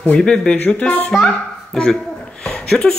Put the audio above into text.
Oui bébé, je te suis. Je te